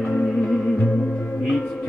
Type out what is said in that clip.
Each